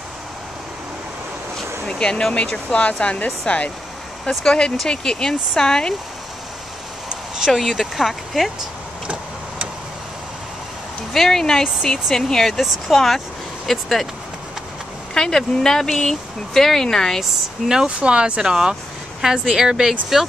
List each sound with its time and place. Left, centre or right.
1.9 s speech: centre
7.1 s speech: centre
9.0 s vehicle: right
11.1 s speech: centre
15.1 s speech: centre
17.2 s speech: centre